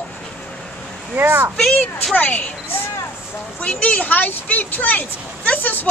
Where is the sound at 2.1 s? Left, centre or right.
Left.